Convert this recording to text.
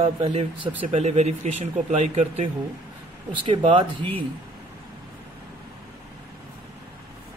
पहले सबसे पहले वेरिफिकेशन को अप्लाई करते हो, उसके बाद ही।